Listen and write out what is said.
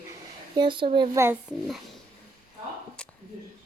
Ja sobie wezmę.